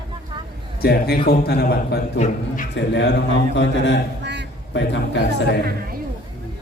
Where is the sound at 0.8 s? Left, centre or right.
Left.